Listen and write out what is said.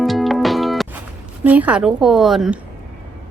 นี่ค่ะทุกคน